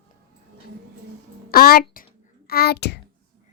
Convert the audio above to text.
8. 8.